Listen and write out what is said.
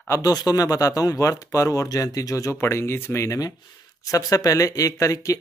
अब दोस्तों मैं बताता हूँ व्रत, पर्व और जयंती जो जो पड़ेंगी इस महीने में। सबसे पहले 1 तारीख की।